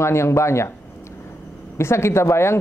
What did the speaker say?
Yang banyak. Bisa kita bayangkan.